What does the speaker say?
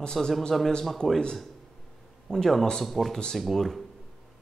Nós fazemos a mesma coisa. Onde é o nosso porto seguro?